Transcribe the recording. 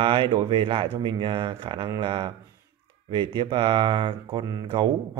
Đấy, đổi về lại cho mình khả năng là về tiếp con gấu.